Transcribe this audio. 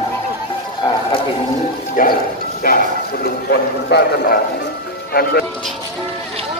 กฐินใหญ่จากคุณลุงพลคุณป้าถนอมพร้อมด้วย